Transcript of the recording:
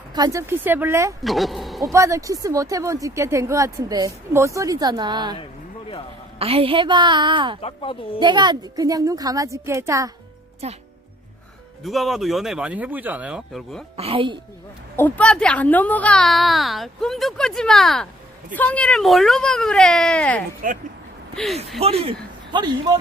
간접 키스 해볼래? 오빠도 키스 못 해본 지 꽤 된 것 같은데. 못소리잖아. 아이, 무슨 소리야. 아이, 해봐. 딱 봐도. 내가 그냥 눈 감아줄게. 자, 자. 누가 봐도 연애 많이 해보이지 않아요, 여러분? 아이, 오빠한테 안 넘어가. 꿈도 꾸지 마. 성의를 뭘로 보고 그래. 팔이 이만.